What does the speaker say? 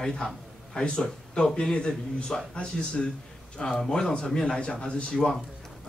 海棠、海水都有编列这笔预算。它其实某一种层面来讲，它是希望。